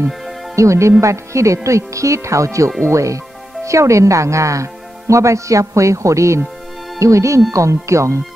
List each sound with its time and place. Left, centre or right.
0.6 s speech: right